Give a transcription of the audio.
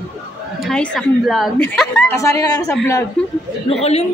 Hi sa akong vlog. Kasali na ka sa vlog. Nakalim.